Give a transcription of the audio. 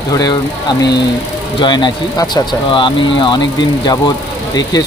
ধরে আমি জয়েন আছি। আচ্ছা আচ্ছা। তো আমি অনেক দিন যাবৎ দেখে।